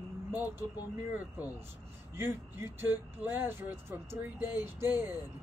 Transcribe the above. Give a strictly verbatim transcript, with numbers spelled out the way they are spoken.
Multiple miracles. You, you took Lazarus from three days dead.